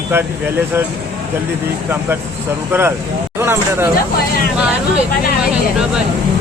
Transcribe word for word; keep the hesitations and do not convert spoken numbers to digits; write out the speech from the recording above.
કામકાજ વહેલેસર જલ્દીથી કામકાજ શરૂ કરાવે. શું નામ બેટા તારું? મારું હેતવી મહેન્દ્રભાઈ.